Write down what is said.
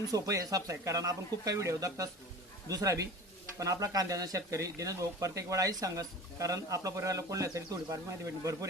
सोपं आहे सबस्क्राईब, कारण आपण खूप काही व्हिडिओ दाखतास दुसरा बी, पण आपला कांद्याचा शेतकरी दिनेश भाऊ प्रत्येक वेळा आईच सांगस, कारण आपला परिवाराला कोणाला तरी थोडीफार माहिती भेटणे भरपूर.